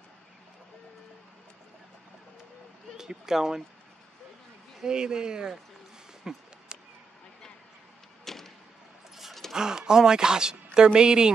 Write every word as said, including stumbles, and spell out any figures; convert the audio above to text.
Keep going. Hey there. Oh my gosh, they're mating.